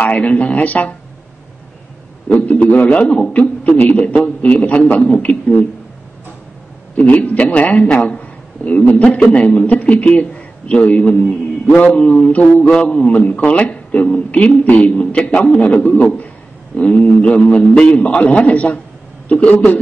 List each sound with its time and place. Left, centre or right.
0.0 s a man's voice: left
2.2 s a man's voice: left
7.0 s a man's voice: left
15.6 s a man's voice: left
19.5 s a man's voice: left